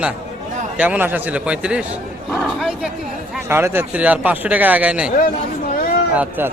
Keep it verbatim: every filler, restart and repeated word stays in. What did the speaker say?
না, কেমন আশা ছিল? পঁয়ত্রিশ, সাড়ে তেত্রিশ, আর পাঁচশো টাকা আগায় নেই। আচ্ছা।